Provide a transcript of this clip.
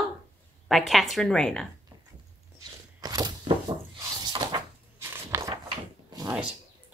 By Catherine Rayner. Right.